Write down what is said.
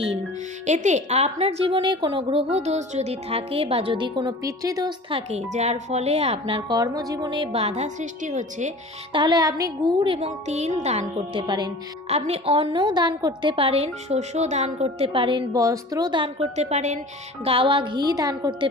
তিল। এতে আপনার জীবনে কোনো গ্রহ দোষ যদি থাকে বা যদি কোনো পিতৃদোষ থাকে যার ফলে আপনার কর্মজীবনে বাধা সৃষ্টি হচ্ছে, তাহলে আপনি গুড় এবং তিল দান করতে পারেন। আপনি অন্নও দান করতে পারেন, শস্য দান করতে পারেন, বস্ত্র দান করতে পারেন, গাওয়া ঘি দান করতে।